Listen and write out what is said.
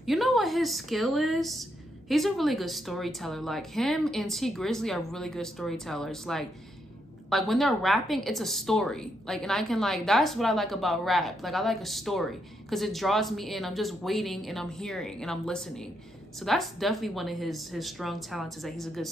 You know what his skill is? He's a really good storyteller. Like, him and Tee Grizzley are really good storytellers. Like when they're rapping, it's a story. Like, and I can like, that's what I like about rap. Like, I like a story because it draws me in. I'm just waiting and I'm hearing and I'm listening. So that's definitely one of his strong talents, is that he's a good